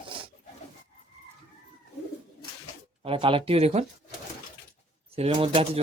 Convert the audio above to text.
আর কালারটিও দেখুন, সেলের মধ্যে আছে।